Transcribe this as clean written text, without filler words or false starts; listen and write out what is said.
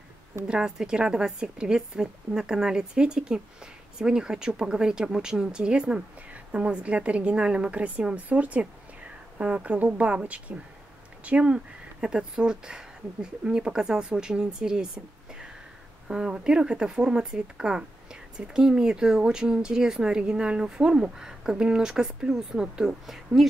Здравствуйте, рада вас всех приветствовать на канале Цветики. Сегодня хочу поговорить об очень интересном, на мой взгляд, оригинальном и красивом сорте крыло бабочки. Чем этот сорт мне показался очень интересен? Во-первых, это форма цветка. Цветки имеют очень интересную оригинальную форму, как бы немножко сплюснутую.